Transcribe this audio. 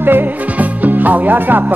头也甲。